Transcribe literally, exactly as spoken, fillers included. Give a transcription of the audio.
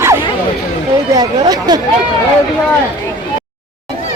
এই দেখো।